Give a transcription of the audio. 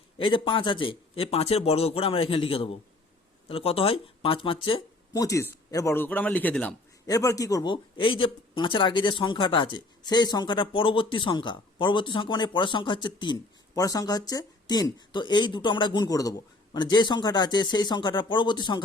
এই যে 5 আছে, এই 5-এর বর্গ করে আমরা এখানে লিখে দেবো। তাহলে কত হয়? 5 5 25, এর বর্গ করে আমরা লিখে দিলাম। এরপর কি করব? এই যে 5-এর আগে যে সংখ্যাটা আছে সেই সংখ্যাটা পরবর্তী সংখ্যা, পরবর্তী সংখ্যা মানে পরের সংখ্যা হচ্ছে 3, পরের সংখ্যা হচ্ছে 3। তো এই দুটো আমরা গুণ করে দেবো, মানে যে সংখ্যাটা আছে সেই সংখ্যাটার পরবর্তী সংখ্যা।